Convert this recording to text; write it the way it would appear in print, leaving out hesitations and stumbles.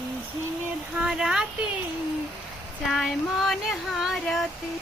ঝিমে ধারাতে চায় মন হারাতে।